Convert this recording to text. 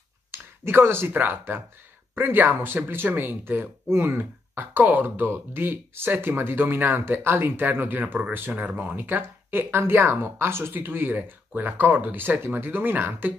Di cosa si tratta? Prendiamo semplicemente un accordo di settima di dominante all'interno di una progressione armonica e andiamo a sostituire quell'accordo di settima di dominante.